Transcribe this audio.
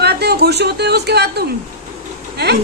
आते हो, खुश होते हो उसके बाद तुम हैं?